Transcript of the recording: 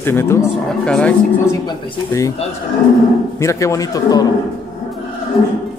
Centímetros. Ah, caray. Son 55 Sí. Mira qué bonito toro.